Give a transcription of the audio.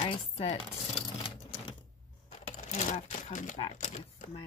I set, I will have to come back with my